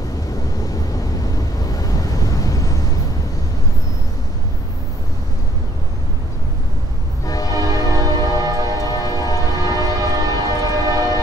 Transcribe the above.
(no speech)